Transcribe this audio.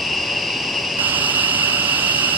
(no speech)